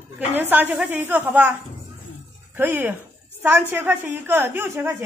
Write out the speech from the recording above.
给您3000块钱一个，好吧？可以，3000块钱一个，6000块钱。